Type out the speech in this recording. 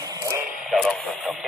Oui,